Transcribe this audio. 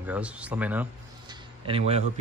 Goes. Just let me know. Anyway, I hope